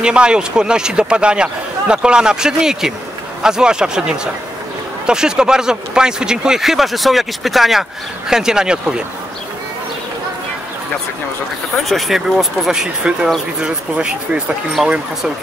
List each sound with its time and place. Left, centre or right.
0.0 s speech: centre
11.9 s speech: centre